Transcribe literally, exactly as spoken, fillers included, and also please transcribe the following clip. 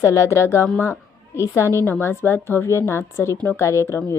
સલાદરા ગામમાં ઈશાની નમાઝ બાદ ભવ્ય નાત શરીફનો કાર્યક્રમ.